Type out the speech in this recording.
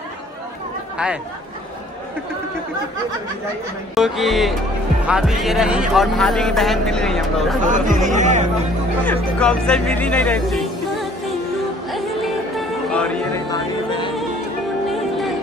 हाय। तो कि भाभी ये रही और भाभी की बहन मिल गई हम लोग को, कब से मिल ही नहीं रही थी। और ये रही भाभी की बहन।